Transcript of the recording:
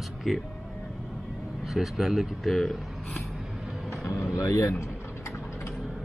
Sikit. Sekali-sekala kita layan.